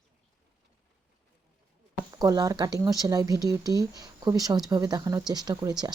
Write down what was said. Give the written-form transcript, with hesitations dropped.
কলার cutting ও সেলাই ভিডিওটি খুবই সহজভাবে দেখানোর চেষ্টা করেছি।